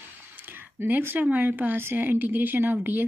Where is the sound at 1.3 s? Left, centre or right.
Right.